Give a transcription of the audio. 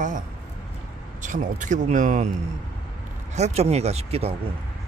참 어떻게 보면 하엽 정리가 쉽기도 하고.